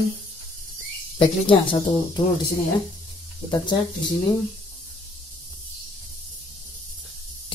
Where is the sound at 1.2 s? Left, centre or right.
Left.